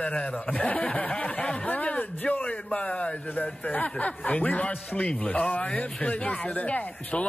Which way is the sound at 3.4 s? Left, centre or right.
Left.